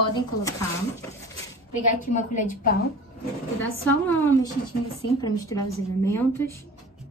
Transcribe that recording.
Podem colocar. Vou pegar aqui uma colher de pau. Vou dar só uma mexidinha assim pra misturar os elementos.